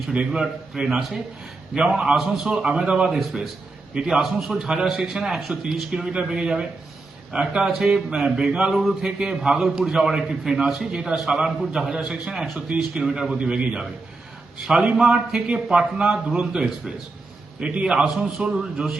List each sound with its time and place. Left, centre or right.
0.3 s a man's voice: centre
8.7 s a man's voice: centre
12.5 s a man's voice: centre
14.9 s a man's voice: centre